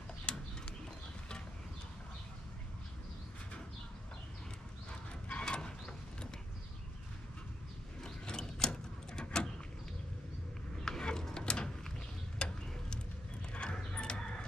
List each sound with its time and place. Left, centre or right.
5.4 s a sound: left
8.0 s mechanisms: centre
10.9 s ratchet: centre
12.4 s tick-tock: left
13.5 s dog: left